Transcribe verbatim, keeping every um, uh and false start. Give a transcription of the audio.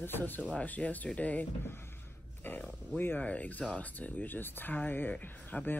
The Sisterlocks yesterday, and we are exhausted. We're just tired. I've been